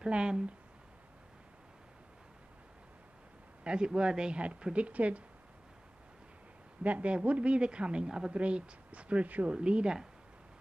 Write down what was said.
Planned, as it were, they had predicted that there would be the coming of a great spiritual leader.